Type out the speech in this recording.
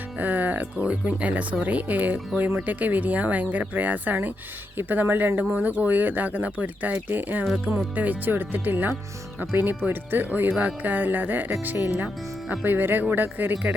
കോഴിമുട്ടയൊക്കെ വിരിയാൻ ഭയങ്കര പ്രയാസമാണ്. ഇപ്പോൾ നമ്മൾ 2-3 കോഴി ഇതാക്കുന്ന പൊരുത്തായിട്ട് അവർക്ക് മുട്ട വെച്ച് കൊടുത്തിട്ടില്ല. അപ്പോൾ ഇനി പൊരുത്ത് ഒഴിവാക്കുക അല്ലാതെ രക്ഷയില്ല. അപ്പോൾ ഇവരെ കൂടെ കയറി.